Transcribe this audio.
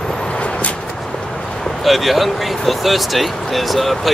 So if you're hungry or thirsty, there's a place.